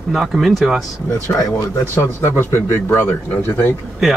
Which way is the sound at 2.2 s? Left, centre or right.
Left.